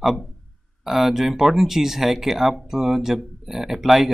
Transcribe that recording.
अब जो इम्पोर्टेंट चीज़ है कि आप जब अप्लाई।